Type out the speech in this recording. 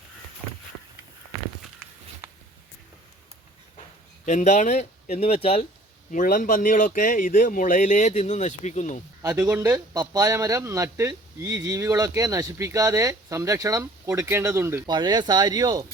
എന്താണ് എന്ന് വെച്ചാൽ മുള്ളൻ പന്നികളൊക്കെ ഇത് മുളയിലേ തിന്നു നശിപ്പിക്കുന്നു. അതുകൊണ്ട് പപ്പായ മരം നട്ട് ഈ ജീവികളൊക്കെ നശിപ്പിക്കാതെ സംരക്ഷണം കൊടുക്കേണ്ടതുണ്ട്. പഴയ സാരിയോ